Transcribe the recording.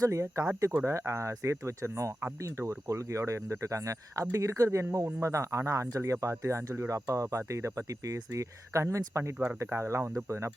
அஞ்சலியை கார்த்திகோட சேர்த்து வச்சிடணும் அப்படின்ற ஒரு கொள்கையோடு இருந்துட்டு இருக்காங்க. அப்படி இருக்கிறது என்னமோ உண்மைதான். ஆனால் அஞ்சலியை பார்த்து, அஞ்சலியோட அப்பாவை பார்த்து இதை பற்றி பேசி கன்வின்ஸ் பண்ணிட்டு வர்றதுக்காகலாம் வந்து பார்த்தீங்கன்னா.